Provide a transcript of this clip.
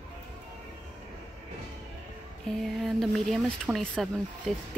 And the medium is $27.50.